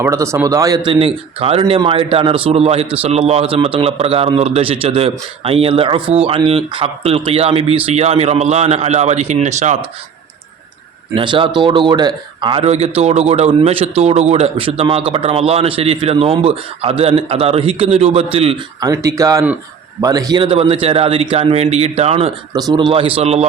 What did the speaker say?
അവിടുത്തെ സമുദായത്തിന് കാരുണ്യമായിട്ടാണ് റസൂലുള്ളാഹി സ്വല്ലല്ലാഹു അലൈഹി വസല്ലം തങ്ങൾ അപ്രകാരം നിർദ്ദേശിച്ചത്. അൻ യദ്ഉഫു അൻ ഹഖ്ഖിൽ ഖിയാമി ബി സിയാമി റമളാന അലാ വജ്ഹിൻ നശാത്ത്, നശാത്തോടുകൂടെ, ആരോഗ്യത്തോടുകൂടെ, ഉന്മേഷത്തോടുകൂടെ വിശുദ്ധമാക്കപ്പെട്ട റമളാൻ ഷരീഫിലെ നോമ്പ് അത് അർഹിക്കുന്ന രൂപത്തിൽ അനുഷ്ഠിക്കാൻ ബലഹീനത വന്നു ചേരാതിരിക്കാൻ വേണ്ടിയിട്ടാണ് റസൂലുള്ളാഹി സ്വല്ലല്ലാഹു.